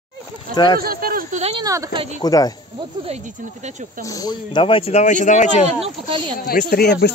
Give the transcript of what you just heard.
Так. Осторожно, осторожно, туда не надо ходить. Куда? Вот туда идите, на пятачок там. Давайте, давайте, давайте. Дно по колено. Быстрее, быстрее.